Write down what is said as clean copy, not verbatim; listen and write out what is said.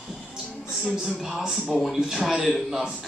Seems impossible when you've tried it enough.